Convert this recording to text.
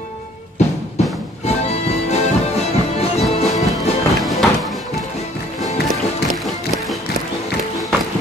(no speech)